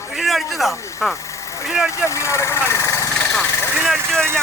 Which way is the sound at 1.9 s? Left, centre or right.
Left.